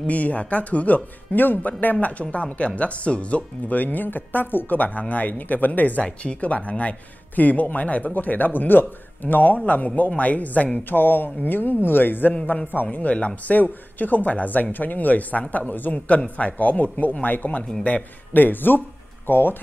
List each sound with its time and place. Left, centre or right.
0.0 s speech: left
12.9 s speech: left
13.6 s speech: left